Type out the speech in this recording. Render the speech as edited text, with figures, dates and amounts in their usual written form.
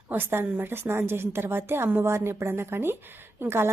వస్తానమాట. స్నానం చేసిన తర్వాతే అమ్మవారిని ఎప్పుడన్నా కానీ ఇంకా.